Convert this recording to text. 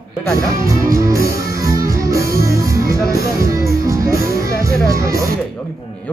여기가 아니라 여기 부분이에요.